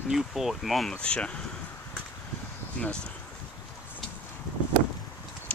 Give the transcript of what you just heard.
Newport, Monmouthshire.